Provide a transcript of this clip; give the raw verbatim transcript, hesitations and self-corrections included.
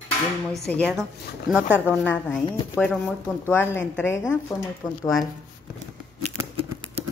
Viene muy sellado. No tardó nada, ¿eh? Fueron muy puntual la entrega, fue muy puntual.